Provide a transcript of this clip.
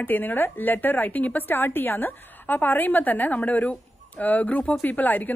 നിങ്ങളുടെ letter writing ഇപ്പൊ start ചെയ്യാന്ന് ആ പറയുമ്പോൾ തന്നെ നമ്മുടെ ഒരു group of people ആയിരിക്കും.